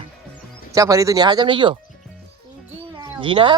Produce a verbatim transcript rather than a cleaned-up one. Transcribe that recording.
ચા ફરી તું ન્યા કેમ નહીં ગયો? જી ના.